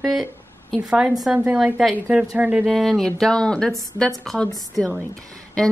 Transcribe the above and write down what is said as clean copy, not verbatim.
It. You find something like that, you could have turned it in, you don't. That's called stealing. And